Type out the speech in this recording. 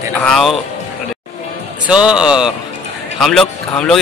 हाँ, सो हम लोग।